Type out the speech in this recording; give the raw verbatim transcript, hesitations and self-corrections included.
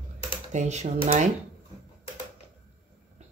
Tension nine.